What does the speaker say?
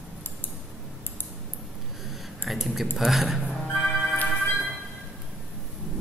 Item keeper.